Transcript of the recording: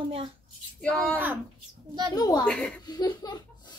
Mea. Eu am. Nu am.